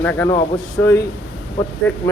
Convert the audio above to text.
না কেন অবশ্যই প্রত্যেক।